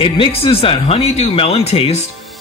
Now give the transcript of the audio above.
It mixes that honeydew melon taste.